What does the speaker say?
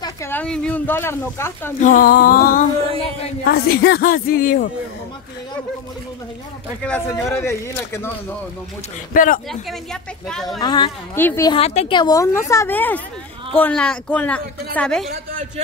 Que dan y ni un dólar no gastan. No. Así dijo. Es que la señora de allí, la que no mucho. Pero la que vendía pescado. Ajá. Y fíjate que vos no sabés con la, ¿sabes?